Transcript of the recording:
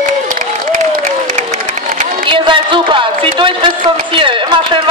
Ihr seid super, zieht durch bis zum Ziel. Immer schön.